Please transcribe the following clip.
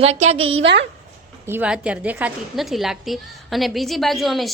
Eva ક્યાં ગઈ? Eva, Eva અત્યારે દેખાતી જ નથી લાગતી. અને બીજી બાજુ અમે.